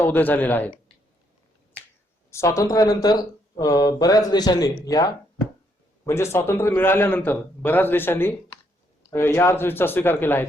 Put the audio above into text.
उदय झालेला आहे. स्वातंत्र्यानंतर बऱ्याच देशांनी या, म्हणजे स्वातंत्र्य मिळाल्यानंतर बऱ्याच देशांनी या अर्थव्यवस्थेचा स्वीकार केला आहे.